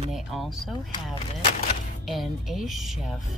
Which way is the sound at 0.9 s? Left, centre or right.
Centre.